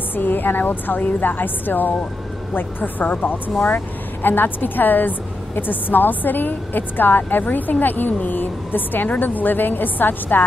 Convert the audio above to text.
And I will tell you that I still prefer Baltimore, and that's because it's a small city. It's got everything that you need. The standard of living is such that